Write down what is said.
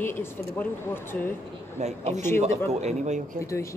Is for the World War II. Right, I'll show you what I've got anyway, okay? We do.